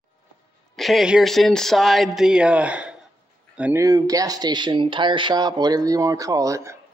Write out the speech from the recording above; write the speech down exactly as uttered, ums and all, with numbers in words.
Okay, here's inside the, uh, the new gas station, tire shop, whatever you wanna call it.